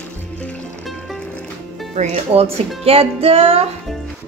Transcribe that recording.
Bring it all together.